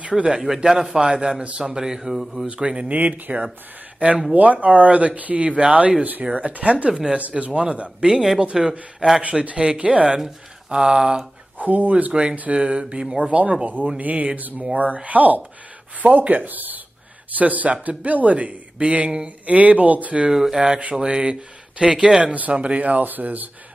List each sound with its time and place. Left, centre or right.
0.3 s speech: centre
1.4 s speech: right
1.7 s speech: centre
2.4 s speech: right
2.9 s speech: right
6.9 s speech: centre
7.5 s speech: right
8.5 s speech: centre
9.0 s speech: right
10.0 s speech: centre
11.5 s speech: right
12.1 s speech: right
13.2 s speech: right
20.2 s speech: centre; by 23.5 s right